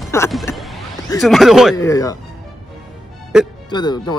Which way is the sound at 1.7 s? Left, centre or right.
Centre.